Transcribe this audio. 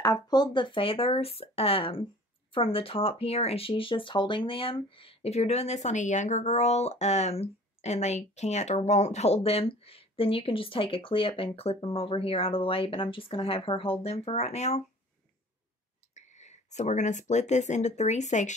I've pulled the feathers from the top here, and she's just holding them. If you're doing this on a younger girl and they can't or won't hold them, then you can just take a clip and clip them over here out of the way, but I'm just going to have her hold them for right now. So we're going to split this into three sections.